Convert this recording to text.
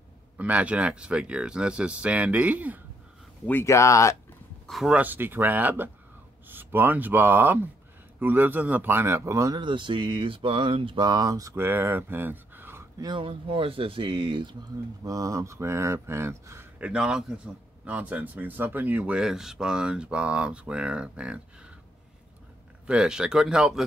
Imaginext figures. And this is Sandy. We got Krusty Krab, SpongeBob, who lives in the pineapple under the sea, SpongeBob SquarePants. You know, horse the sea, SpongeBob SquarePants. It's not nonsense means something you wish, SpongeBob SquarePants. Fish. I couldn't help the